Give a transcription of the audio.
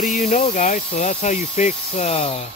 Do you know, guys? So that's how you fix